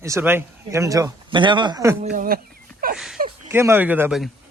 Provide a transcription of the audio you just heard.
ઈશ્વરભાઈ, કેમ છો? મજામાં? કેમ આવી ગયો આ બાજુ?